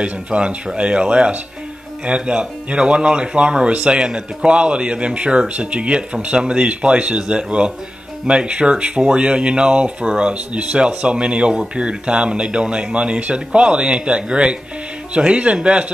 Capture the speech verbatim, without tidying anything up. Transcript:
Raising funds for A L S. And, uh, you know, One Lonely Farmer was saying that the quality of them shirts that you get from some of these places that will make shirts for you, you know, for uh, you sell so many over a period of time and they donate money. He said the quality ain't that great. So he's invested.